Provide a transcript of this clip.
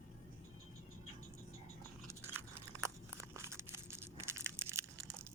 (no speech)